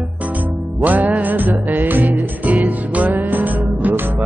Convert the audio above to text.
Where the ale is well.